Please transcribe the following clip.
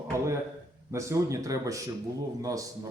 Але на сьогодні треба, щоб було в нас.